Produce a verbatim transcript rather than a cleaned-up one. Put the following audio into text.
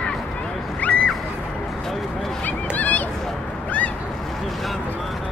Slow your pace. Give him time to line up.